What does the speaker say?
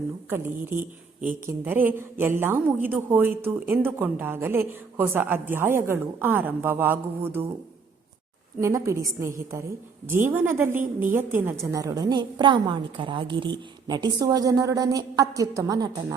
ಕಲಿಯಿರಿ. ಏಕೆಂದರೆ ಎಲ್ಲ ಮುಗಿದು ಹೋಯಿತು ಎಂದುಕೊಂಡಾಗಲೇ ಹೊಸ ಅಧ್ಯಾಯಗಳು ಆರಂಭವಾಗುವುದು. ನೆನಪಿಡಿ ಸ್ನೇಹಿತರೆ, ಜೀವನದಲ್ಲಿ ನಿಯತ್ತಿನ ಜನರೊಡನೆ ಪ್ರಾಮಾಣಿಕರಾಗಿರಿ, ನಟಿಸುವ ಜನರೊಡನೆ ಅತ್ಯುತ್ತಮ ನಟನ.